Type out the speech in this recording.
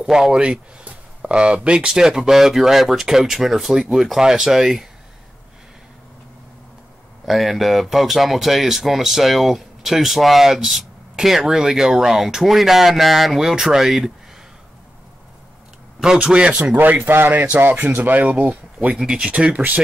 Quality. Big step above your average Coachmen or Fleetwood Class A. And folks, I'm going to tell you, it's going to sell. Two slides, can't really go wrong. $29,900 will trade. Folks, we have some great finance options available. We can get you 2%